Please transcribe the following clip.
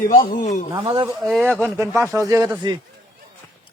বাবু? নামাজ এই এখন কোন 5টা বাজে গেছি।